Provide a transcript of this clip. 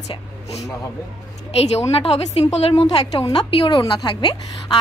ওড়না হবে। এই যে ওড়নাটা হবে সিম্পলের মধ্যে একটা ওড়না, পিওর ওড়না থাকবে। আর